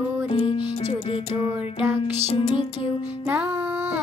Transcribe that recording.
রে, যদি তোর ডাক শুনে কেউ না।